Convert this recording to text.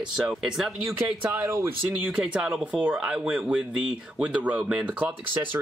So it's not the UK title. We've seen the UK title before. I went with the robe, man. The cloth accessory.